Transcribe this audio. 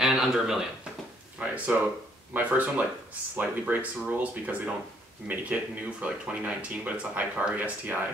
And under $1 million. Alright, so my first one like slightly breaks the rules because they don't make it new for like 2019, but it's a Hikari STI.